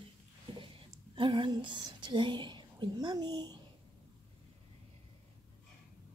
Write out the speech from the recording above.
Errands today with mommy.